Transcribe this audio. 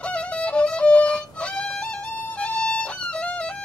(no speech)